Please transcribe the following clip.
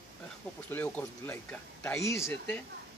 Όπως το λέει ο κόσμος λαϊκά, ταΐζεται.